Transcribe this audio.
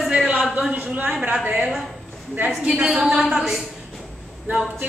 Verem lá o 2 de julho, vai lembrar dela, da Que tem explicação que ela tá ônibus. dando. Não, tem.